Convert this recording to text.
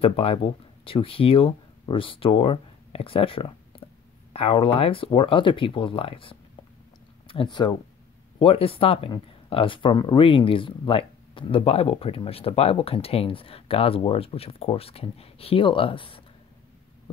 The Bible to heal, restore, etc. Our lives or other people's lives. And so, what is stopping us from reading these, like the Bible pretty much? The Bible contains God's words, which of course can heal us.